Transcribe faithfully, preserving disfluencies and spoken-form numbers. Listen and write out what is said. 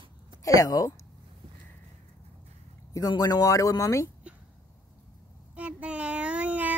Hello. You gonna go in the water with mommy?